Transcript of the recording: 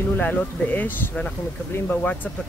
לעלות באש, ואנחנו מקבלים בוואטסאפ.